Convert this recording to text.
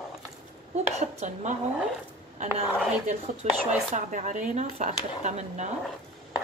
وبحطن معه. أنا هيدي الخطوة شوي صعبة علينا فأخذتها منها.